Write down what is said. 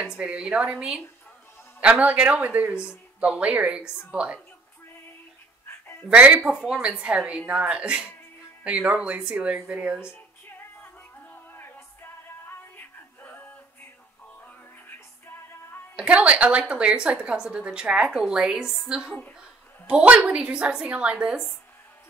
Video, you know what I mean? I mean, like, I know there's the lyrics, but very performance heavy, not how you normally see lyric videos. I like the lyrics, like the concept of the track, Lace. Boy, when did you start singing like this?